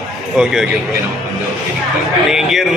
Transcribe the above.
Okay okay bro. நமக்கு வந்து ஒரு நீங்கள் இங்கே இருந்து.